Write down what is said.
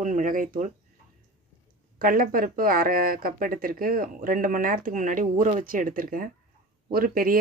மிளகாய்த்தூள், கடலப்பருப்பு அரை கப் எடுத்திருக்கு. 2 மணி நேரத்துக்கு முன்னாடி ஊற வச்சு எடுத்திருக்கேன். ஒரு பெரிய